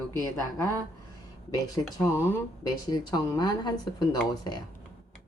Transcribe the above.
여기에다가 매실청만 한 스푼 넣으세요.